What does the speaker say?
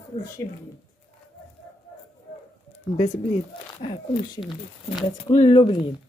كلشي باليد. نبات باليد. آه، كلشي باليد، النبات كله باليد.